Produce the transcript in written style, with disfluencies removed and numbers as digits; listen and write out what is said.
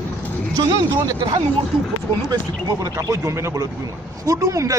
Jɔnjɔn in dɔrɔn de kɛra, hali ni wari t'u poche kɔnɔ, n'u bɛ sigi kuma kɔnɔ k'a fɔ jɔn bɛ ne bolo dugu in kɔnɔ. U dun mun.